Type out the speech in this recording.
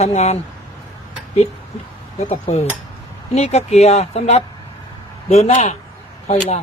ทำงาน ปิด แล้วก็เปิด นี่ก็เกียร์สำหรับ เดินหน้าถอยหลัง